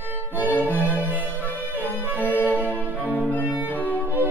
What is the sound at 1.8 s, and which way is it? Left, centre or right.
Music, left.